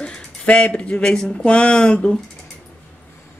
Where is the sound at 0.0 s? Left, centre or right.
Left.